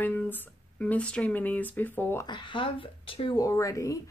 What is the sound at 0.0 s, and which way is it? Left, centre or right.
A woman's voice, left.